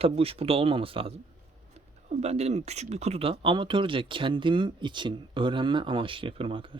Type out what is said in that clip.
Tabi bu iş burada olmaması lazım. Ama ben dedim ki küçük bir kutuda amatörce kendim için öğrenme amaçlı yapıyorum arkadaşlar.